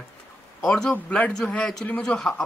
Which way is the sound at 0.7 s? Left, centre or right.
Centre.